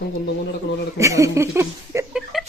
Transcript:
കുന്തം കൊണ്ട് നടക്കണ പോലെ നടക്കണ.